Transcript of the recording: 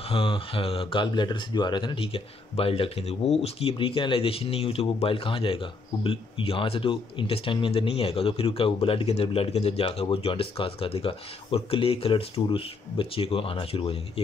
Gall bladder से जो आ रहा था ना, ठीक है, बाइल डक्ट के अंदर, वो उसकी अब रिकैनालाइजेशन नहीं हुई तो वो बाइल कहाँ जाएगा? वो यहाँ से तो इंटेस्टाइन में अंदर नहीं आएगा, तो फिर क्या वो ब्लड के अंदर जाकर वो जॉन्डिस काज कर देगा और clay coloured stool उस बच्चे को आना शुरू हो जाएंगे।